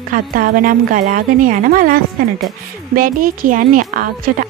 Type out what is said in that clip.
කතාව නම් ගලාගෙන යනවා ලස්සනට. වැඩේ කියන්නේ ආක්ෂට.